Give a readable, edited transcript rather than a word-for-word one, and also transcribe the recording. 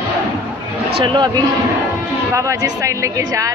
चलो अभी बाबा जिस साइड लेके जा।